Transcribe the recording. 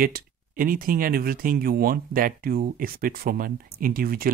Get anything and everything you want that you expect from an individual.